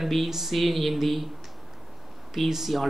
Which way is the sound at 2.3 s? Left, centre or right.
Centre.